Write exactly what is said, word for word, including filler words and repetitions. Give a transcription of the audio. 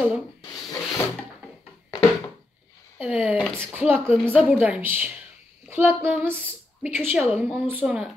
Evet, kulaklığımız da buradaymış. Kulaklığımız bir köşeye alalım. Onu sonra.